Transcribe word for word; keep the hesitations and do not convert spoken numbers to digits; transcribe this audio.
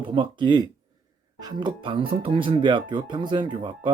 봄학기 한국방송통신대학교 평생교육학과.